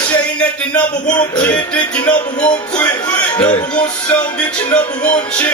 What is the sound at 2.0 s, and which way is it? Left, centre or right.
Speech, centre.